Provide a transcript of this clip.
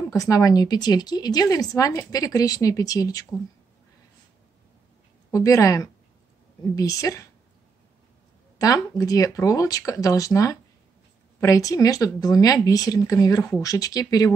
К основанию петельки и делаем с вами перекрещенную петелечку. Убираем бисер там, где проволочка должна пройти между двумя бисеринками верхушечки.